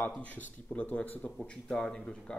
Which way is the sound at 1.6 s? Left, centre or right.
Centre.